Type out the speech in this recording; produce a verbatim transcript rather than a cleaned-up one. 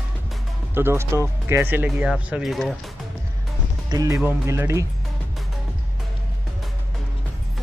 तो दोस्तों कैसे लगी आप सभी को तिल्ली बम की लड़ी?